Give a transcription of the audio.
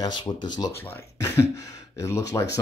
That's what this looks like. It looks like